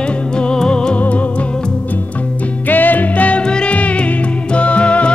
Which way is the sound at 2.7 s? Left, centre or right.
Left.